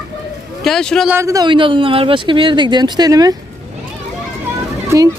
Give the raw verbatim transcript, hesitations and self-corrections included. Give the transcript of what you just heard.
Gel şuralarda da oyun alanı var. Başka bir yere de gidelim. Tut elimi. İn.